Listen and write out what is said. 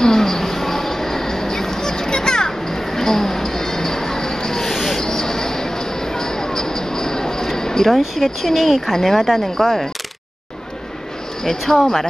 이런 식의 튜닝이 가능하다는 걸 처음 알았.